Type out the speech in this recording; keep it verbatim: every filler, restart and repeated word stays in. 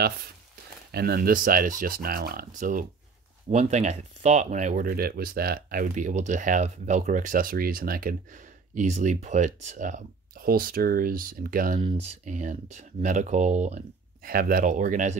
F, and then this side is just nylon. So one thing I thought when I ordered it was that I would be able to have Velcro accessories and I could easily put um, holsters and guns and medical and have that all organized.